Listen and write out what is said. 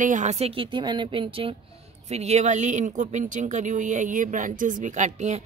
यहाँ से की थी मैंने पिंचिंग, फिर ये वाली इनको पिंचिंग करी हुई है, ये ब्रांचेस भी काटी हैं।